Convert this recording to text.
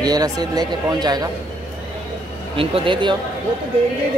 ये रसीद लेके कौन जाएगा? इनको दे दियो। वो तो देंगे।